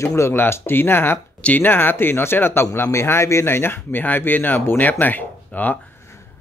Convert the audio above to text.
Dung lượng là 9AH. 9AH thì nó sẽ là tổng là 12 viên này nhá, 12 viên 4S này. Đó.